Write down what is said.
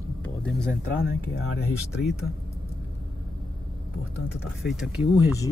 Podemos entrar, né? Que é a área restrita. Portanto, tá feito aqui o registro.